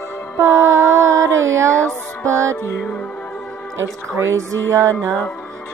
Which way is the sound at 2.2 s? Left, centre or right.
Right.